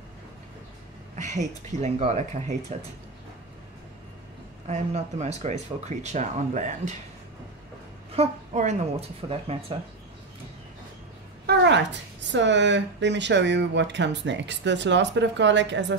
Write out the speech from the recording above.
I hate peeling garlic, I hate it. I am not the most graceful creature on land. Or in the water for that matter. All right, so let me show you what comes next. This last bit of garlic, as I